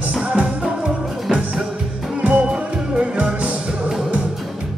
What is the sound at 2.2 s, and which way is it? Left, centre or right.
Music, right.